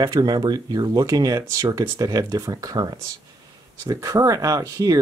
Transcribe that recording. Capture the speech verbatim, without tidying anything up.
Have to remember you're looking at circuits that have different currents. So the current out here